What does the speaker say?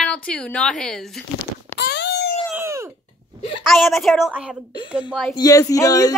Channel too, not his. I am a turtle. I have a good life. Yes, he does.